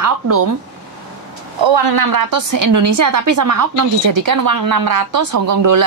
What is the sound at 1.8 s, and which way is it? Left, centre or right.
Speech, right.